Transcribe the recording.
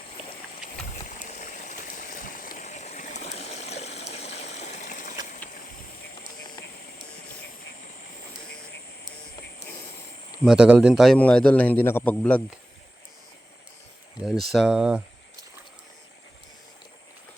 Matagal din tayo mga idol na hindi nakapag-vlog. Dahil sa